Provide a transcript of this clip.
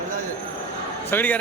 सगळी.